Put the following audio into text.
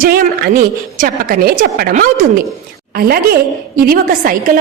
విజయం అని చెప్పకనే చెప్పడం అవుతుంది. అలాగే ఇది ఒక.